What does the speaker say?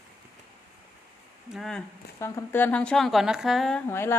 ฟังคำเตือนทางช่องก่อนนะคะหวยล